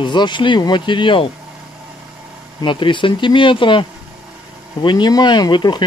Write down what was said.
Зашли в материал на 3 сантиметра. Вынимаем, вытрухиваем.